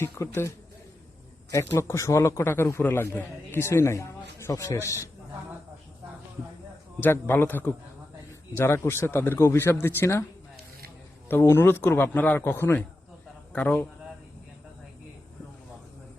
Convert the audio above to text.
ঠিক করতে 1 লক্ষ 1.25 লক্ষ টাকার উপরে লাগবে। কিছুই নাই, সব শেষ। যাক, ভালো থাকুক। যারা করছে তাদেরকে অভিশাপ দিচ্ছি না, তবে অনুরোধ করবো আপনারা আর কখনোই কারো।